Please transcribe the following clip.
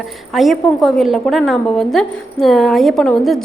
ஐயப்பன் கோவிலில் கூட நாம் வந்து ஐயப்பனை வந்து.